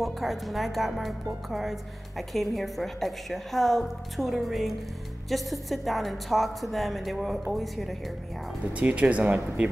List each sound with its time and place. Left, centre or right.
0.0 s speech: centre
8.7 s speech: centre